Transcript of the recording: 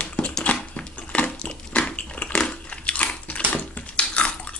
(no speech)